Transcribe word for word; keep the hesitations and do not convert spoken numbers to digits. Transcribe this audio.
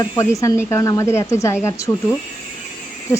Position নেই, কারণ আমাদের এত জায়গা ছোটো। তো।